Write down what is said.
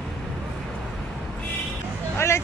Hola.